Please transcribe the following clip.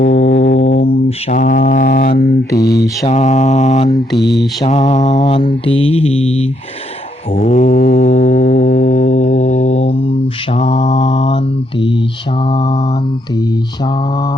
Shanti Shanti Shanti. Om Shanti Shanti Shanti.